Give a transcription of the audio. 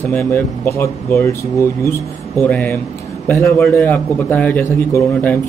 समय में बहुत वर्ड्स वो यूज़ हो रहे हैं। पहला वर्ड है, आपको पता है जैसा कि कोरोना टाइम्स।